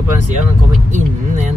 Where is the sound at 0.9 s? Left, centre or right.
Right.